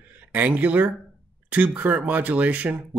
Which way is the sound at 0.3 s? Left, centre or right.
Right.